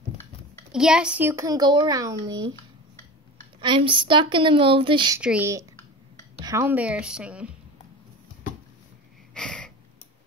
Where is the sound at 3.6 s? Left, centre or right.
Centre.